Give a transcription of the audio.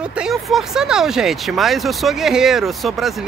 Não tenho força não, gente, mas eu sou guerreiro, sou brasileiro.